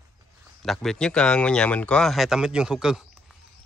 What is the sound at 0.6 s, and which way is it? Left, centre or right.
Speech, centre.